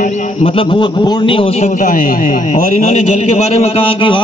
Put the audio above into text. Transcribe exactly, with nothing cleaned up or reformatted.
मतलब पूर्ण नहीं हो सकता है। और इन्होंने जल के बारे में कहा कि।